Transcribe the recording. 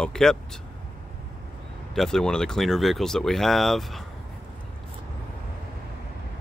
Kept. Definitely one of the cleaner vehicles that we have.